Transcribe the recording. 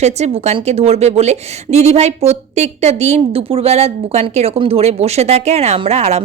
এসেছে বুকানকে ধরবে বলে। দিদিভাই প্রত্যেকটা দিন দুপুরবেলা বুকানকে এরকম ধরে বসে থাকে আর আমরা আরাম।